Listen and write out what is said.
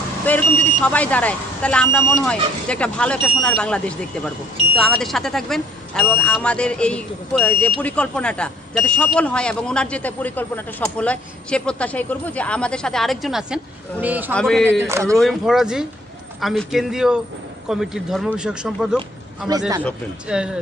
তো এরকম যদি সবাই দাঁড়ায় তাহলে আমরা মনে হয় যে একটা ভালো একটা সোনার বাংলাদেশ দেখতে পারবো। তো আমাদের সাথে থাকবেন এবং আমাদের এই যে পরিকল্পনাটা যাতে সফল হয় এবং ওনার যাতে পরিকল্পনাটা সফল হয় সে প্রত্যাশাই করব। যে আমাদের সাথে আরেকজন আছেন, উনি আমি রহিম ফরাজি, আমি কেন্দ্রীয় কমিটির ধর্ম বিষয়ক সম্পাদক। আমাদের।